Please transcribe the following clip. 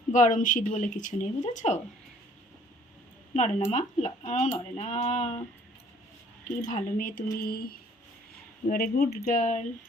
গরম শীত বলে কিছু নেই, বুঝেছো? নড়ে না মা, নড়ে না। কি ভালো মেয়ে তুমি, you are a good girl.